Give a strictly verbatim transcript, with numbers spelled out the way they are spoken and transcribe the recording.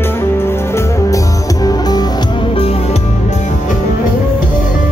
(no speech)